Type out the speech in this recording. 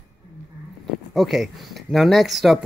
Okay, now next up